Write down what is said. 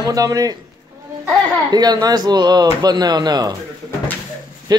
One, Dominique? He got a nice little button down now. Hit.